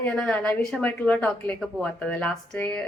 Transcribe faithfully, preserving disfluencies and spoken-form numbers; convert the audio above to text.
ഞാൻ അനാവശ്യമായിട്ടുള്ള ടോക്കിലേക്ക് പോവാത്തത്. ലാസ്റ്റ്.